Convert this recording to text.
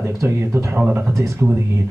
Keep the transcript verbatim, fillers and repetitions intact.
Eegto iyo dad xoola dhaqata iska wada yihiin.